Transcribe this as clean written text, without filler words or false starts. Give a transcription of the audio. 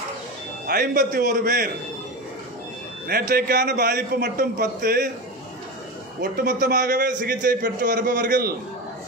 51 பேர். நேற்றைக்கான பாதிப்பு மட்டும் 10. ஒட்டுமொத்தமாகவே சிகிச்சை பெற்று வருபவர்கள்.